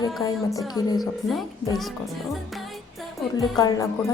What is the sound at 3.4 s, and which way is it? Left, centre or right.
Speech, centre.